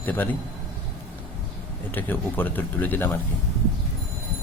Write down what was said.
পারি। এটাকে উপরে তুলে দিলাম আর কি।